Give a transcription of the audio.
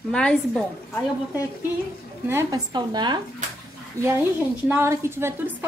Mas, bom, aí eu botei aqui, né, pra escaldar. E aí, gente, na hora que tiver tudo escaldado,